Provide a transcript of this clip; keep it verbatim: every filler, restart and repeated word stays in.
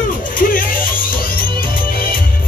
Three.